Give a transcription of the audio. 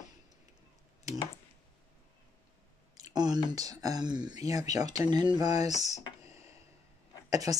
Ja. Und hier habe ich auch den Hinweis, etwas